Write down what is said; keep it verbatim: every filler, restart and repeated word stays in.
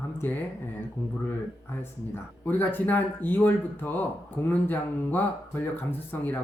함께 예, 공부를 하였습니다. 우리가 지난 이월부터 공론장과 권력 감수성이라고